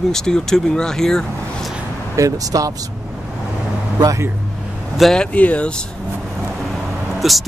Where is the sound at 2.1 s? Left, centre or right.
Right.